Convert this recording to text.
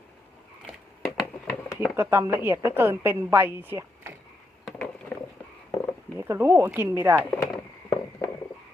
พริกก็ตำละเอียดก็เกินเป็นใบเชียว เดี๋ยวก็รู้ว่ากินไม่ได้